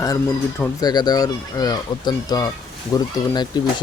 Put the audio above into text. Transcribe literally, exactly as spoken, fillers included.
আর মুরগির ঠোঁট জায়গা দেওয়ার অত্যন্ত গুরুত্বপূর্ণ একটি বিষয়।